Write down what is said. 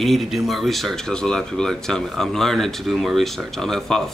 You need to do more research, because a lot of people like to tell me. I'm learning to do more research. I'm at fault.